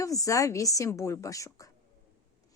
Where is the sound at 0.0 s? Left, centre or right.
Left.